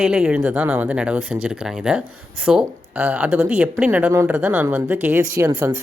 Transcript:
எழுந்து தான் நான் வந்து நடவு செஞ்சுருக்கிறேன் இதை. ஸோ அது வந்து எப்படி நடணுன்றதை நான் வந்து KSG and sons.